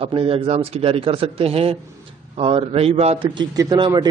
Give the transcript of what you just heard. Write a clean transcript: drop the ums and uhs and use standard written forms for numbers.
अपने एग्ज़ाम्स की तैयारी कर सकते हैं। और रही बात कि कितना मटेरियल।